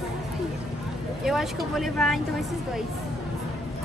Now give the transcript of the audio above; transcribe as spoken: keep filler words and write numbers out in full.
Eu acho que eu vou levar, então, esses dois.